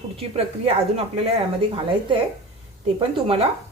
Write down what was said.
पुढची प्रक्रिया अजून आपल्याला यामध्ये घालायचं आहे, ते पण तुम्हाला.